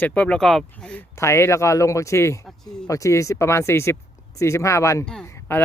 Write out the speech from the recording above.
เสร็จปุ๊บแล้วก็ ไถ ไถแล้วก็ลงผักชี ผักชี ผักชีประมาณ40 45 วัน อ่า